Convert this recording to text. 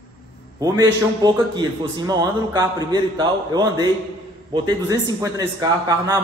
Vou mexer um pouco aqui. Ele falou assim, irmão, anda no carro primeiro e tal. Eu andei, botei 250 nesse carro, carro na